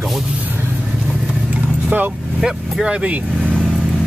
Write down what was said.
Going. So, yep, here I be.